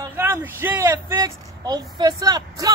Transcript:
Ram GFX, on vous fait ça à